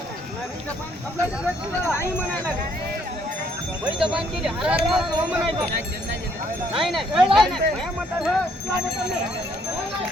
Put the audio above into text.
नाही म्हणायला लागले. बाई जबान केली, हर हर म्हणून हो म्हणायचं. नाही नाही नाही, नाही, माझ्या मतानं.